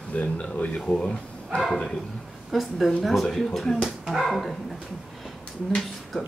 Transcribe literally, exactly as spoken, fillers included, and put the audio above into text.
Then uh, oh, you hold, ah. You hold the head. Ah. Because the last few Hold the head, hold the head. times, ah, hold the head, okay. You know, she got.